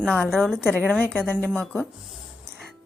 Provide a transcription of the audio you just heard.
4 రోజులు తిరగడమే కదండి మాకు.